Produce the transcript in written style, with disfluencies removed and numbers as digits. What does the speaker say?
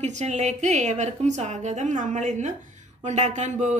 കിച്ചണിലേക്ക് ഏവർക്കും സ്വാഗതം. നമ്മളിന്ന് ഉണ്ടാക്കാൻ പോകുന്ന